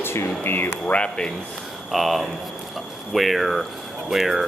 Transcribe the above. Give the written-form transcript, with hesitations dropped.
To be rapping where